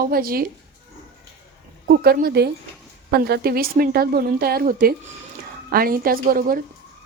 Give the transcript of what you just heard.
पावभाजी कुकरमध्ये 15 ते 20 मिनटात बनवून तयार होते आणि त्याचबरोबर.